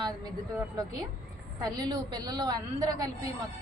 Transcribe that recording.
మిద్దె తోటలోకి తల్లులు పిల్లలు అందరూ కలిపి మొత్తం.